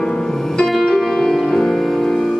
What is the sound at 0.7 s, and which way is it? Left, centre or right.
Music, centre.